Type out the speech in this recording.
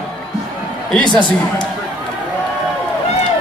Y dice así.